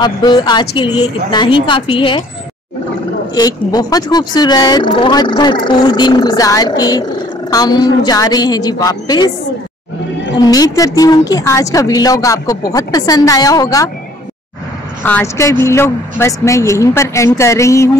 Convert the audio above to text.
अब आज के लिए इतना ही काफ़ी है। एक बहुत खूबसूरत, बहुत भरपूर दिन गुजार के हम जा रहे हैं जी वापस। उम्मीद करती हूँ कि आज का वीलॉग आपको बहुत पसंद आया होगा। आज का वीलॉग बस मैं यहीं पर एंड कर रही हूँ।